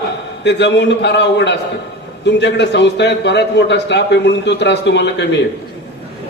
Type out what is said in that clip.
ते जमवणं फार अवघड असतं. तुमच्याकडे संस्था आहेत, बराच मोठा स्टाफ आहे, म्हणून तो त्रास तुम्हाला कमी आहे.